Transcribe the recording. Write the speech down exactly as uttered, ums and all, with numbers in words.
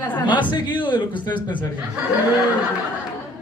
Más seguido de lo que ustedes pensarían.